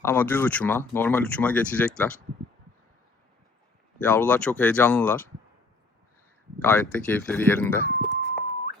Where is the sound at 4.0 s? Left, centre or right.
Centre.